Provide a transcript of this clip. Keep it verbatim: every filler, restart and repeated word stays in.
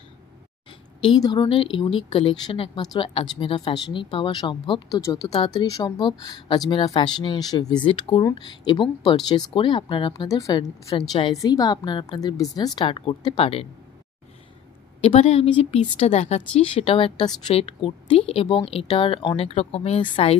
এই ধরনের unique collection একমাত্র আজমেরা ফ্যাশনেই পাওয়া সম্ভব। তো যত তাড়াতাড়ি সম্ভব আজমেরা ফ্যাশনে এসে ভিজিট করুন এবং পারচেস করে আপনারা আপনাদের ফ্র্যাঞ্চাইজি বা আপনারা আপনাদের বিজনেস স্টার্ট করতে পারেন। এবারে আমি যে পিসটা দেখাচ্ছি সেটাও একটা স্ট্রেট কুর্তি এবং এটার অনেক রকমের সাইজ।